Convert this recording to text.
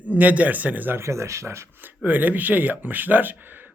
Ne derseniz arkadaşlar. Öyle bir şey yapmışlar.